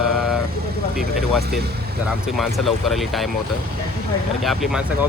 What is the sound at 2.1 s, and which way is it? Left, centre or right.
Speech, centre.